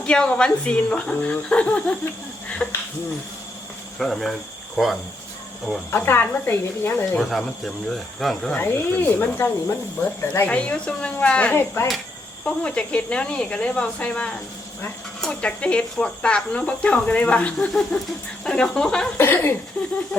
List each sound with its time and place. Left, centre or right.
0.0 s cricket: centre
3.9 s speech: centre
4.8 s cricket: centre
5.9 s a woman's voice: left
7.2 s speech: centre
8.5 s a woman's voice: left
10.5 s cricket: centre
11.5 s a woman's voice: left
12.5 s cricket: centre
19.1 s a woman's voice: left